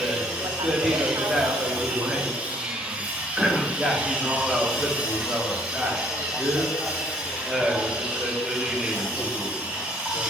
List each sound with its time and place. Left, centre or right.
0.7 s speech: centre
3.3 s a sound: centre
4.4 s a man's voice: centre